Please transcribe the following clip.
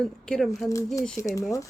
기름 한 흰 시간이며.